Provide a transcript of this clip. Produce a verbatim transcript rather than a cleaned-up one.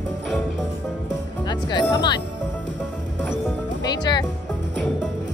That's good. Come on. Major.